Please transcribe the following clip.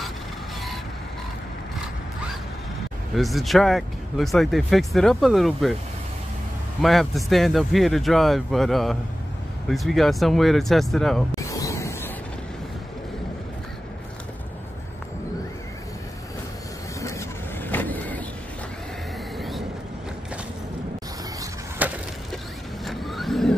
There's the track. Looks like they fixed it up a little bit. Might have to stand up here to drive, but at least we got somewhere to test it out.